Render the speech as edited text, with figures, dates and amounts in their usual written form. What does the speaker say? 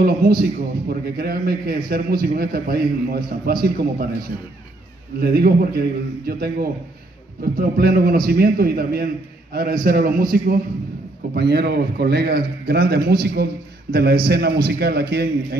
Los músicos, porque créanme que ser músico en este país no es tan fácil como parece. Le digo porque yo tengo pleno conocimiento y también agradecer a los músicos, compañeros, colegas, grandes músicos de la escena musical aquí en